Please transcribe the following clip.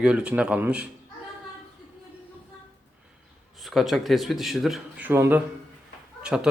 Göl içinde kalmış. Su kaçak tespit işidir. Şu anda çatı.